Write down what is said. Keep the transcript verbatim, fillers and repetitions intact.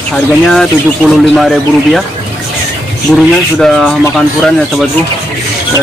Harganya tujuh puluh lima ribu rupiah. Burungnya sudah makan furan ya sahabatku.